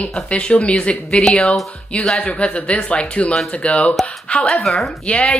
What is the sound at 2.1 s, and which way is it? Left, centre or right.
Speech, left.